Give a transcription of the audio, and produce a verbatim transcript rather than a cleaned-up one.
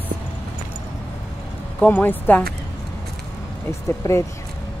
Cómo está este predio.